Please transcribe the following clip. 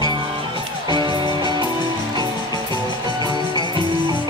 (no speech)